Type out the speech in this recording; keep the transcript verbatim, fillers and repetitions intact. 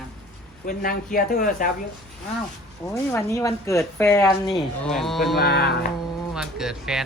เพิ่นนั่งเคลียร์โทรศัพท์อยู่อ้าวโอ้ยวันนี้วันเกิดแฟนนี่ โอ้ เพิ่นว่า วันเกิดแฟน